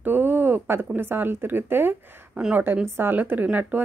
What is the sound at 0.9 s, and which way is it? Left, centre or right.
A woman's voice, right.